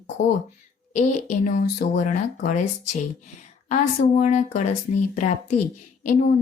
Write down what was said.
ખોળ એ એનો સુવર્ણ કળશ છે. આ સુવર્ણ કળશની પ્રાપ્તિ એનું.